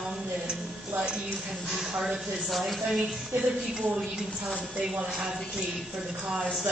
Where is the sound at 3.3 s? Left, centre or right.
Right.